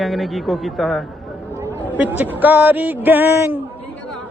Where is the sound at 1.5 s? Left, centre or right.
Right.